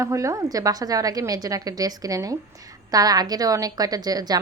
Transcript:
হলো যে বাসা যাওয়ার আগে মেয়ের জন্য একটা ড্রেস কিনে নেই। তার আগেরও অনেক কয়টা জামা।